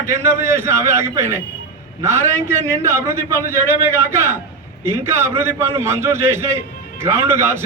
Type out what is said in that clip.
టెండర్లు చేసిన అవి ఆగిపోయినాయి. నారాయణఖేడ్ నిండా అభివృద్ధి పనులు చేయడమే కాక ఇంకా అభివృద్ధి పనులు మంజూరు చేసినాయి. గ్రౌండ్ కాల్సి.